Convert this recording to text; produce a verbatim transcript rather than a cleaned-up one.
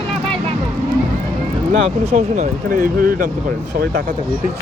না, কোনো সমস্যা না, এখানে এইভাবেই নামতে পারেন, সবাই তাকা থাকে, এটাই।